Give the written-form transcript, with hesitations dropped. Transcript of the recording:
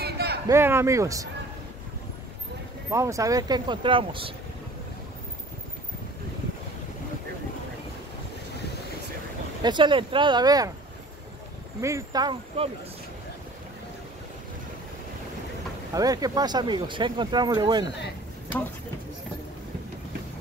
Vean, amigos. Vamos a ver qué encontramos. Esa es la entrada, vean. Midtown Comics. A ver qué pasa, amigos. ¿Qué encontramos de bueno?